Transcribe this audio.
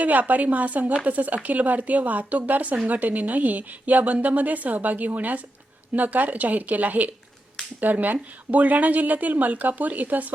व्यापारी महासंघ तसंच अखिल भारतीय वाहतूकदार संघटनेनंही या बंदमध्ये सहभागी होण्यास नकार जाहीर केला आहे. दरम्यान, बुलढाणा जिल्ह्यातील मलकापूर इथं.